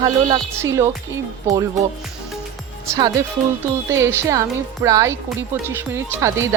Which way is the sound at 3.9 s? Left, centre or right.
Centre.